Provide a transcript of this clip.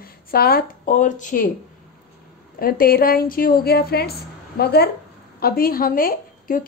7 और 6 13 इंची हो गया फ्रेंड्स। मगर अभी हमें क्योंकि